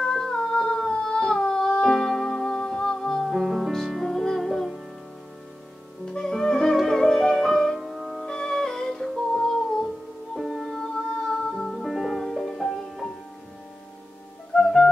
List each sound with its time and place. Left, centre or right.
0.0 s humming: centre
1.8 s music: centre
3.3 s music: centre
6.1 s music: centre
8.3 s music: centre
10.3 s music: centre
11.8 s music: centre
14.5 s music: centre